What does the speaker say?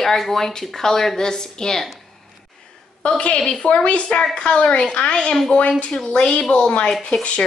Are going to color this in. Okay, before we start coloring, I am going to label my picture.